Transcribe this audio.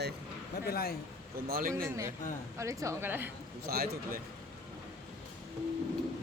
ไม่เป็นไร ผมเอาเลขหนึ่งเลย อ่า เอาเลขสองก็ได้ ผมซ้ายสุดเลย